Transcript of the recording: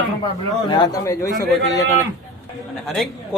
અને આ તમે જોઈ શકો છો અહીંયા કને. અને હરેક.